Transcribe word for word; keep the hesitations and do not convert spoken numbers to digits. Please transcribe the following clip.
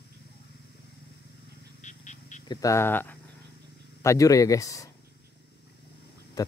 Kita tajur ya guys. Kita